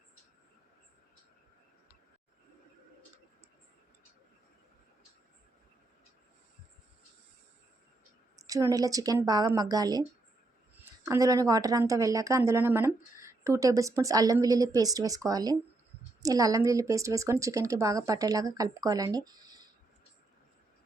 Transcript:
చూడండి, ఇలా చికెన్ బాగా మగ్గాలి. అందులోని వాటర్ అంతా వెళ్ళాక అందులోనే మనం 2 టేబుల్ స్పూన్స్ అల్లం వెల్లుల్లి పేస్ట్ వేసుకోవాలి. ఇలా అల్లం వెల్లుల్లి పేస్ట్ వేసుకొని చికెన్కి బాగా పట్టేలాగా కలుపుకోవాలండి.